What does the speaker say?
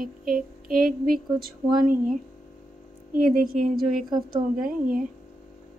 एक भी कुछ हुआ नहीं है। ये देखिए जो एक हफ्ता हो गया है ये।